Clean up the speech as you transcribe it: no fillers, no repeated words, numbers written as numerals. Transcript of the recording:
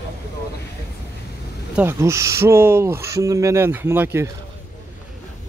Так, ушуну менен мынакей.